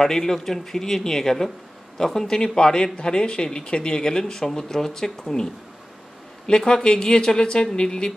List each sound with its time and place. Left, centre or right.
0.0 s speech: centre